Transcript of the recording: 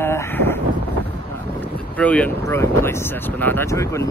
Brilliant, brilliant place, Esplanade. I enjoy going.